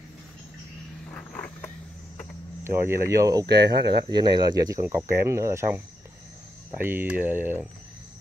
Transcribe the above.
Rồi vậy là vô ok hết rồi đó. Dưới này là giờ chỉ cần cọc kẽm nữa là xong. Tại vì.